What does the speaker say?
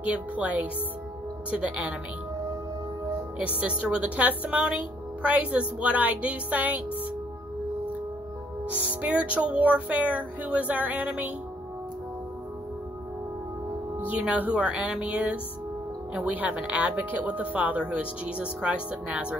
Give place to the enemy. Is Sister with a testimony? Praise is what I do, saints. Spiritual warfare, who is our enemy? You know who our enemy is. And we have an advocate with the Father who is Jesus Christ of Nazareth.